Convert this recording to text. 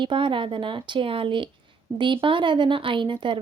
దీపారాధన చేయాలి. దీపారాధన అయిన తర్వాత.